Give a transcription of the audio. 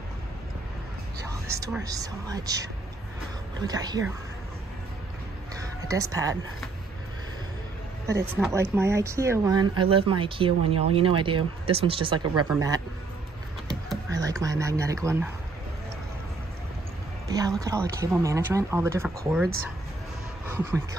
Y'all, this store is so much. What do we got here? A desk pad. But it's not like my IKEA one. I love my IKEA one, y'all. You know I do. This one's just like a rubber mat. I like my magnetic one. But yeah, look at all the cable management, all the different cords. Oh my